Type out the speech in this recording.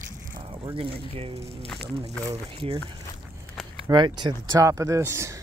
I'm gonna go over here, right to the top of this.